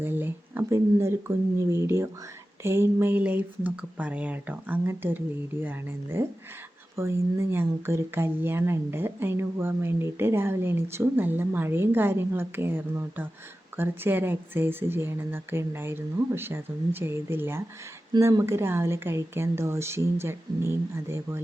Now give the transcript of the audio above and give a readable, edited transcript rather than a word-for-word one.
അല്ലേ? അപ്പോൾ ഇന്നൊരു കുഞ്ഞു video, day in my life എന്നൊക്കെ പറയാം കേട്ടോ. അങ്ങനത്തെ ഒരു വീഡിയോ ആണിത്. അപ്പോൾ ഇന്ന് ഞങ്ങൾക്കൊരു കല്യാണമുണ്ട്. അതിന് പോകാൻ വേണ്ടിയിട്ട് രാവിലെ എണീച്ചു. നല്ല മഴയും കാര്യങ്ങളൊക്കെ ആയിരുന്നു കേട്ടോ. കുറച്ച് നേരം എക്സസൈസ് ചെയ്യണമെന്നൊക്കെ ഉണ്ടായിരുന്നു, പക്ഷെ അതൊന്നും ചെയ്തില്ല. ഇന്ന് നമുക്ക് രാവിലെ കഴിക്കാൻ ദോശയും ചട്നിയും അതേപോലെ.